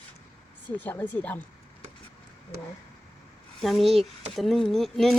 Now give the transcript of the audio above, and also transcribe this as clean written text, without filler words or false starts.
สีเขียวหรือสีดำ ยังมีอีกตัวหนึ่งนี่